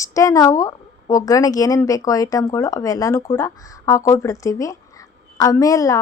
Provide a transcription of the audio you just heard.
ಅಷ್ಟೇ ನಾವು ಒಗ್ಗರಣೆಗೆ ಏನೇನು ಬೇಕೋ ಐಟಮ್ಗಳು ಅವೆಲ್ಲನೂ ಕೂಡ ಹಾಕೊಬಿಡ್ತೀವಿ. ಆಮೇಲೆ.